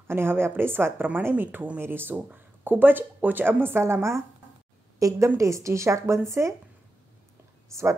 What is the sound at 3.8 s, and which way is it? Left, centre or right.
Speech, right.